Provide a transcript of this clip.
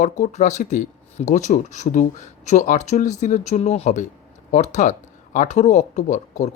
কর্কট রাশিতে গোচর শুধু 48 দিনের জন্য হবে, অর্থাৎ 18 অক্টোবর।